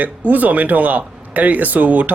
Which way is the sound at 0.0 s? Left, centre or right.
Right.